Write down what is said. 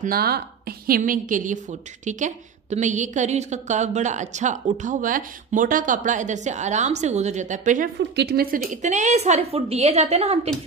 ना हेमिंग के लिए फुट, ठीक है। तो मैं ये कर रही हूँ, इसका कर्व बड़ा अच्छा उठा हुआ है, मोटा कपड़ा इधर से आराम से गुजर जाता है। Pressure foot kit में से जो इतने सारे फुट दिए जाते हैं ना, हम।